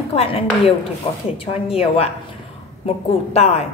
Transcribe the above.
Các bạn ăn nhiều thì có thể cho nhiều ạ. Một củ tỏi.